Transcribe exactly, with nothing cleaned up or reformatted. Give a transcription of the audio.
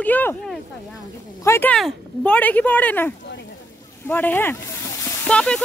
पुग्यो? खै कहाँ बढ्यो कि बढेन? बढे। तपाईँको।